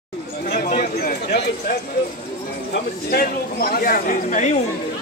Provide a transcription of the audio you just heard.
जब तक हम 6 लोग वहाँ नहीं होंगे।